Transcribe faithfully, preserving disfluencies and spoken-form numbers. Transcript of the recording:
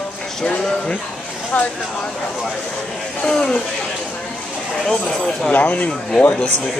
Hmm? Probably for Marco. I haven't even water so we can.